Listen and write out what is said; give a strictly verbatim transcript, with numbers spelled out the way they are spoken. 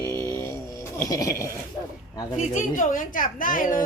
เอากันไป พี่ดู จิ้งจกยังจับได้เลย